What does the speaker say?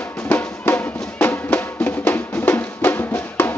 (no speech)